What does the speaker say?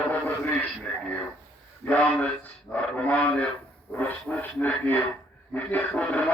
Грішників, п'яниць, наркоманів, розпусників і тих, хто тримає.